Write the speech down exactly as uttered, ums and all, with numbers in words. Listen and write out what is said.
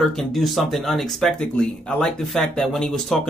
Can do something unexpectedly. I like the fact that when he was talking